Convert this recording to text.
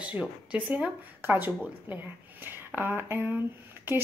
जिसे हम काजू बोलते हैं।